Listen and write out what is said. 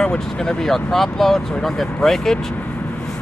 Which is going to be our crop load so we don't get breakage.